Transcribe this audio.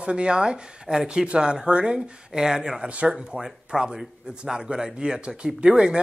In the eye, and it keeps on hurting, and at a certain point, probably it's not a good idea to keep doing